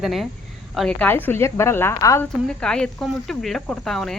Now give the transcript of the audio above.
ಇದ್ದಾನೆ. ಅವ್ನಿಗೆ ಕಾಯಿ ಸುಲಿಯಕ್ಕೆ ಬರಲ್ಲ, ಆದರೂ ಸುಮ್ಮನೆ ಕಾಯಿ ಎತ್ಕೊಂಡ್ಬಿಟ್ಟು ಬಿಲ್ಡಪ್ ಕೊಡ್ತಾವನೆ.